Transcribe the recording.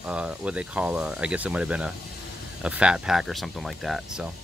What they call I guess it might have been a fat pack or something like that. So.